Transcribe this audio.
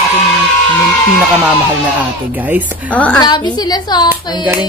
Aking pinakamamahal na ate, guys. Oh, Grabe sila sa akin. Ang galing.